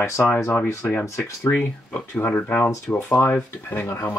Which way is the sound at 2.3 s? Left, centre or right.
Centre.